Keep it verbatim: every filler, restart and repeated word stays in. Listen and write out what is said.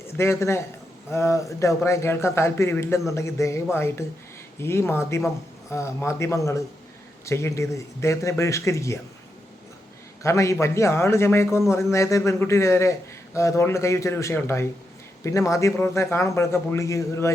ഇദ്ദേഹത്തിനെ എന്റെ അഭിപ്രായം കേൾക്കാൻ താല്പര്യമില്ലെന്നുണ്ടെങ്കിൽ ദയവായിട്ട് ഈ മാധ്യമം മാധ്യമങ്ങൾ ചെയ്യേണ്ടത് ഇദ്ദേഹത്തിനെ ബഹിഷ്കരിക്കുക. കാരണം ഈ വലിയ ആൾ ചമയക്കം എന്ന് പറയുന്നത് നേരത്തെ ഒരു പെൺകുട്ടിയുടെ നേരെ തോളിൽ കൈവച്ചൊരു വിഷയമുണ്ടായി. പിന്നെ മാധ്യമപ്രവർത്തകരെ കാണുമ്പോഴൊക്കെ പുള്ളിക്ക് ഒരു.